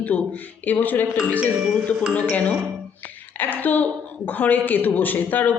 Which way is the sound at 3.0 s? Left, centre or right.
Left.